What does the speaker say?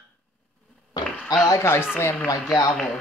I like how I slammed my gavel.